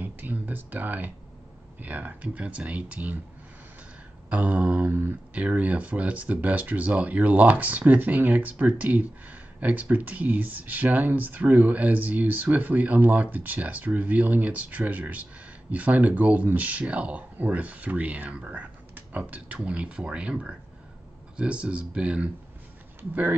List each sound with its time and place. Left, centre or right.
0.0 s a sound: right
1.8 s speech: right
4.3 s speech: right